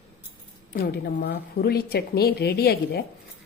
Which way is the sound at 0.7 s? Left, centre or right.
Left.